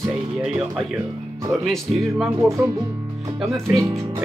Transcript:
Säger jag adjö, för min styrman går från bord. Ja men Fritiof.